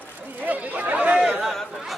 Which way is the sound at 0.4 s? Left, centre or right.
Right.